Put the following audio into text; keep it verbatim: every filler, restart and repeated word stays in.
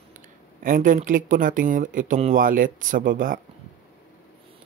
And then click po natin itong wallet sa baba.